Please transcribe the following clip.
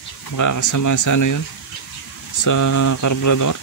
Makakasama sa ano yun, sa karburador.